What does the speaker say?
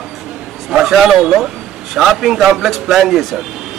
శ్మశానంలో shopping complex plan చేశాడు.